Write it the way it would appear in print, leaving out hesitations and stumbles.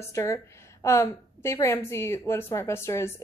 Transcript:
Dave Ramsey, what a SmartVestor is,